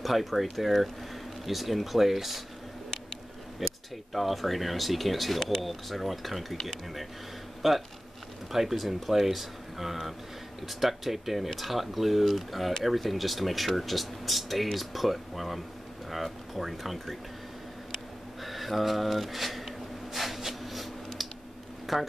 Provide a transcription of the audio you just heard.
Pipe right there is in place. It's taped off right now so you can't see the hole because I don't want the concrete getting in there. But the pipe is in place. It's duct taped in, it's hot glued, everything just to make sure it just stays put while I'm pouring concrete. Concrete.